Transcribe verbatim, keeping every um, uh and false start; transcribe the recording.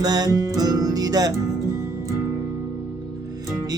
흘리다.